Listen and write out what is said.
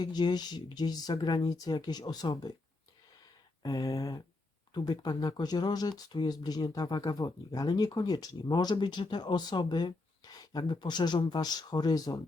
Gdzieś z zagranicy jakieś osoby. Tu byk, panna, koziorożec, tu jest bliźnięta, waga, wodnik, ale niekoniecznie. Może być, że te osoby jakby poszerzą wasz horyzont.